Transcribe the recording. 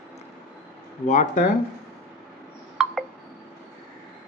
Water.